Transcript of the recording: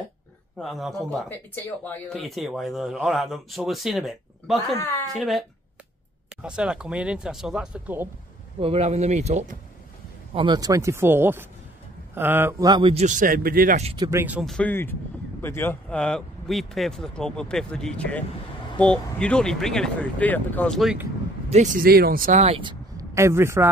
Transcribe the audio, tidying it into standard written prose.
Right, and then I'll come back. Pick your tea up while you're there. Pick your tea up while you're there. All right, then. So we'll see you in a bit. Welcome. Bye. See you in a bit. I said I'd come here, didn't I? So that's the club where we're having the meet-up on the 24th. Like we just said, we did ask you to bring some food with you. We pay for the club, we'll pay for the DJ. But you don't need to bring any food, do you? Because look, this is here on site every Friday.